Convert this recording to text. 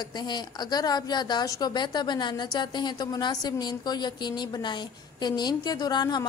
सकते हैं। अगर आप याददाश्त को बेहतर बनाना चाहते हैं तो मुनासिब नींद को यकीनी बनाएं कि नींद के दौरान।